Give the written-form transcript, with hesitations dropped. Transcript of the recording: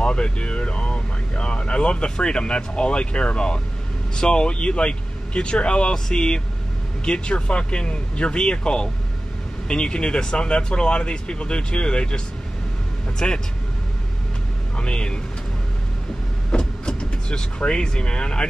Love it, dude. Oh my God. I love the freedom. That's all I care about. So you like get your LLC, get your fucking, your vehicle, and you can do this. That's what a lot of these people do too. They just, that's it. I mean, it's just crazy, man. I